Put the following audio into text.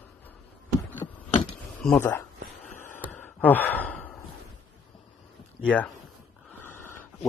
Mother. Oh. Yeah.